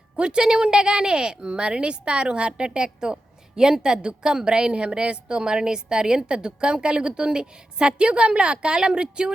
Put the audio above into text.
కూర్చొని ఉండగానే మరణిస్తారు హార్ట్ అటాక్తో. ఎంత దుఃఖం, బ్రెయిన్ హెమరేజ్తో మరణిస్తారు. ఎంత దుఃఖం కలుగుతుంది. సత్యుగంలో అకాల మృత్యువు.